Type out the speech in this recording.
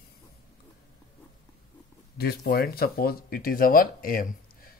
This point, suppose it is our M.